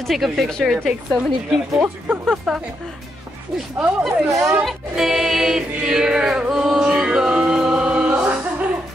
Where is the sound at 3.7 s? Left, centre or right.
Centre.